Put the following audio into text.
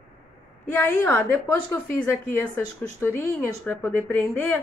E aí, ó, depois que eu fiz aqui essas costurinhas pra poder prender,